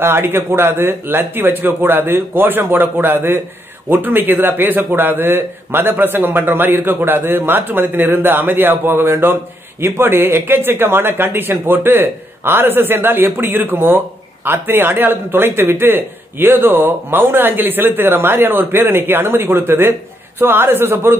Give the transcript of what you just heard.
அடிக்கக்கூடாது, லத்தி வச்சுக்க கூடாது, கோஷம் போடக்கூடாது, ஒற்றுமைக்கு எதிராக பேசக்கூடாது, மத பிரசங்கம் பண்ற மாதிரி இருக்கக்கூடாது, மாற்று மதத்தினர் இருந்து அமைதியாக போக வேண்டும், இப்படி எக்கச்சக்கமான கண்டிஷன் போட்டு RSS என்றால் எப்படி இருக்குமோ அத்தனை அடையாளத்தையும் தொலைத்து விட்டு ஏதோ மௌன அஞ்சலி செலுத்துகிற மாதிரியான ஒரு பேரணிக்கு அனுமதி கொடுத்தது. சோ RSS பொறுத்த